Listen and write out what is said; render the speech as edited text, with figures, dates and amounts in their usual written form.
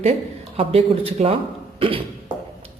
அப்படியே குடிச்சிக்கலாம்.